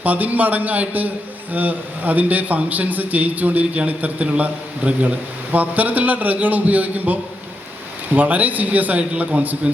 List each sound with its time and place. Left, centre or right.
0.0 s a man's voice: right